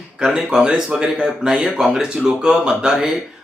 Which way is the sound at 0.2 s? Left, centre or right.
Centre.